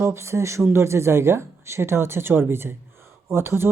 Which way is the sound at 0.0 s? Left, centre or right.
Right.